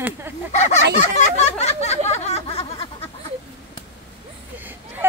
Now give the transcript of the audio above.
Ahí está.